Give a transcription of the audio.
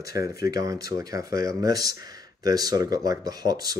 of 10 if you're going to a cafe, unless they've sort of got like the hot